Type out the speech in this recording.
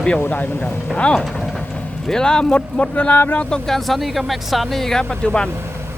เบี้ยวได้เหมือนกัน เอา เวลาหมดหมดเวลาพี่น้องต้องการซานี่กับแม็กซานี่ครับปัจจุบัน